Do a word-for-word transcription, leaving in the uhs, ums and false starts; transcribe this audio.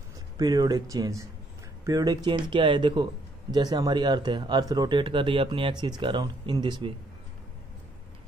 Periodic change. Periodic change क्या है? देखो, जैसे हमारी अर्थ है, अर्थ रोटेट कर रही है अपनी एक्सिस के around in this way.